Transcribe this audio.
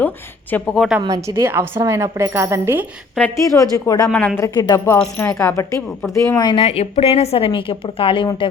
చెప్పుకోవటం మంచిది. అవసరమైనప్పుడే కాదండి, ప్రతిరోజు కూడా మనందరికీ డబ్బు అవసరమే కాబట్టి ఉదయం అయినా ఎప్పుడైనా సరే మీకు ఎప్పుడు ఖాళీ ఉంటే.